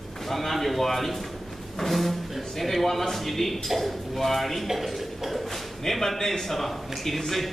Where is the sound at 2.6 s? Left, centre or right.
Centre.